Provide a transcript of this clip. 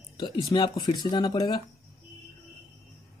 तो इसमें आपको फिर से जाना पड़ेगा।